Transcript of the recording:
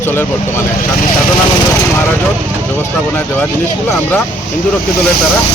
চলে বর্তমানে। স্বামী সাধনানন্দজি মহারাজের ব্যবস্থাপনায় দেওয়া জিনিসগুলো আমরা হিন্দু রক্ষী দলের দ্বারা।